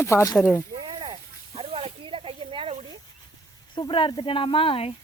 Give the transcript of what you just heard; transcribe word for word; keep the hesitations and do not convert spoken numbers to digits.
பாத்துரு. சூப்பராக இருந்துட்டேனாமா.